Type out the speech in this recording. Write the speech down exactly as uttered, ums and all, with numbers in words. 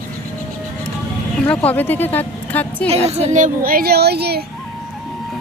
আমরা কবে থেকে খা- খাচ্ছি গাছের লেবু, এই যে ওই যে।